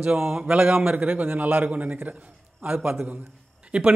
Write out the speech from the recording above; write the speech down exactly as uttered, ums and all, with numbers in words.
கொஞ்சம் விலகாமல் இருக்கிறது கொஞ்சம் நல்லா இருக்கும்னு நினைக்கிறேன். அது பார்த்துக்கோங்க. இப்போ.